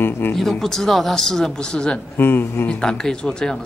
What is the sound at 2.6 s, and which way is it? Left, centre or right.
Speech, centre.